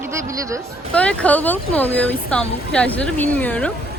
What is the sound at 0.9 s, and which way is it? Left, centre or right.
Speech, centre.